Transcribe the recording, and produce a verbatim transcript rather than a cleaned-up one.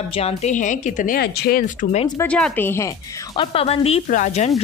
जानते हैं कितने अच्छे इंस्ट्रूमेंट्स बजाते हैं और पवनदीप राजन।